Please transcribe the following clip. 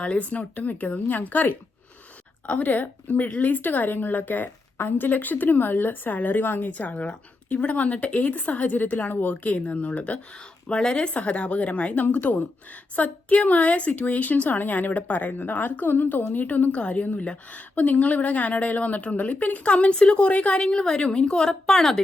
മലയാളീസിന് ഒട്ടും മിക്കതും ഞങ്ങൾക്കറിയാം. അവർ മിഡിൽ ഈസ്റ്റ് കാര്യങ്ങളിലൊക്കെ 5 ലക്ഷത്തിന് മുകളിൽ സാലറി വാങ്ങിച്ച ആളുകളാണ്. ഇവിടെ വന്നിട്ട് ഏത് സാഹചര്യത്തിലാണ് വർക്ക് ചെയ്യുന്നതെന്നുള്ളത് വളരെ സഹതാപകരമായി നമുക്ക് തോന്നും. സത്യമായ സിറ്റുവേഷൻസ് ആണ് ഞാനിവിടെ പറയുന്നത്. ആർക്കും ഒന്നും തോന്നിയിട്ടൊന്നും കാര്യമൊന്നുമില്ല. അപ്പോൾ നിങ്ങളിവിടെ കാനഡയിൽ വന്നിട്ടുണ്ടല്ലോ, ഇപ്പം എനിക്ക് കമൻസിൽ കുറേ കാര്യങ്ങൾ വരും, എനിക്ക് ഉറപ്പാണത്.